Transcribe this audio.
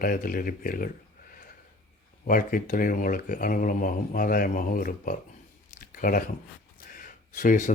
கட்டாயத்தில் இருப்பீர்கள். வாழ்க்கை துணை உங்களுக்கு அனுகூலமாகவும் ஆதாயமாகவும் இருப்பார். கடகம். சுய.